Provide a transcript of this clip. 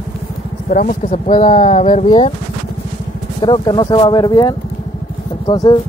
Esperamos que se pueda ver bien. Creo que no se va a ver bien. Entonces.